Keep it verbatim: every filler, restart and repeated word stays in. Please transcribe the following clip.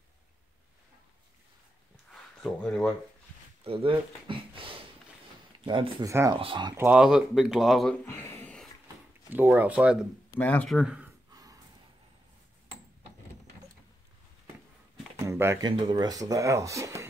So anyway, that's it. That's this house. Closet, big closet. Door outside the master. And back into the rest of the house.